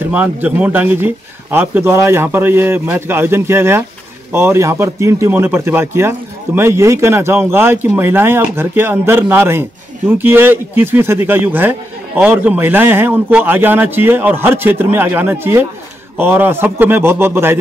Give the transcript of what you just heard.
श्रीमान जगमोहन डांगी जी, आपके द्वारा यहाँ पर ये मैच का आयोजन किया गया और यहाँ पर 3 टीमों ने प्रतिभाग किया। तो मैं यही कहना चाहूँगा कि महिलाएं अब घर के अंदर ना रहें, क्योंकि ये 21वीं सदी का युग है और जो महिलाएं हैं उनको आगे आना चाहिए और हर क्षेत्र में आगे आना चाहिए। और सबको मैं बहुत बहुत बधाई।